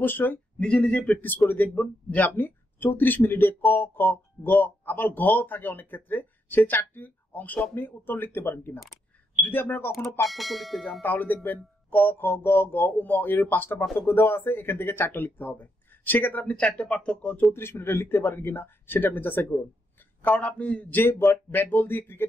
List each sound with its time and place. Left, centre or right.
0.0 s speech: left
0.6 s speech: left
2.3 s speech: left
10.2 s speech: centre
11.0 s speech: left
13.9 s speech: left
16.4 s speech: left
17.5 s speech: left
20.3 s speech: centre
21.1 s speech: left